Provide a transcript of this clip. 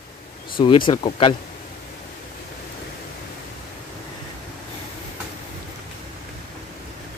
Subirse al cocal.